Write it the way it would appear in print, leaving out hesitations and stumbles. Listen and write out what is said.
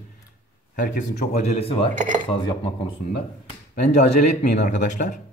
Herkesin çok acelesi var saz yapma konusunda. Bence acele etmeyin arkadaşlar.